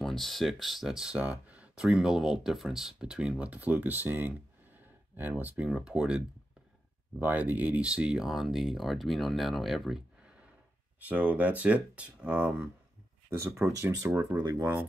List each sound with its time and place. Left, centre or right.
0.0 s speech: centre
7.2 s speech: right; by 10.3 s centre
11.1 s speech: centre
13.3 s speech: right